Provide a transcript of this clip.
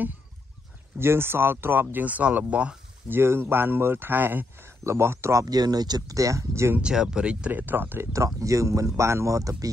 យើងសល់ទ្រព្យយើងសល់របស់យើងបានមើលថែរបស់ទ្រព្យយើងនៅជិតផ្ទះយើងចេះបរិចត្រេកត្រក់ត្រេកត្រក់យើងមិនបានមកតែពី។